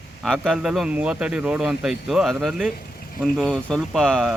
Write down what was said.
ಆ ಕಾಲದಲ್ಲಿ ಒಂದು 30 ಅಡಿ ರೋಡು ಅಂತ ಇತ್ತು. ಅದರಲ್ಲಿ ಒಂದು ಸ್ವಲ್ಪ.